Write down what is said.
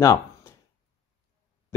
Now,